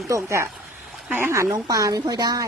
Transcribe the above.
ตกจะ ให้อาหารน้องปลาไม่ค่อยได้